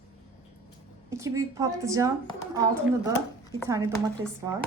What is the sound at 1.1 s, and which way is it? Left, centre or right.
Speech, centre.